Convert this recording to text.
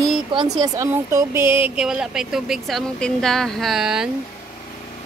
Kuan siya sa among tubig kay wala pa'y tubig sa among tindahan.